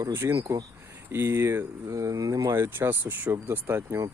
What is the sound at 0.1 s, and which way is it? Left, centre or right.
Speech, right.